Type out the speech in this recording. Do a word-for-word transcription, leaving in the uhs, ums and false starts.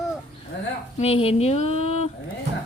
อะไรแล้ว ไม่เห็นอยู่ ไปไหมล่ะ